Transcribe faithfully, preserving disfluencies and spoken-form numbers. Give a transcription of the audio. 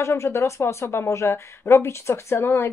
Uważam, że dorosła osoba może robić co chce, no.